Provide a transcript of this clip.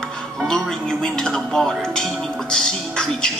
Luring you into the water, teeming with sea creatures.